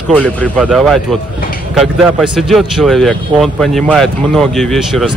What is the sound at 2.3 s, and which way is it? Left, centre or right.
Speech, centre.